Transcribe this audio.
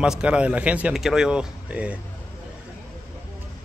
Más cara de la agencia. No quiero yo.